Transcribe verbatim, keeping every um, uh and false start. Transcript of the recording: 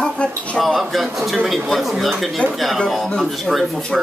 Oh, I've got too many blessings. I couldn't even count them all. I'm just grateful for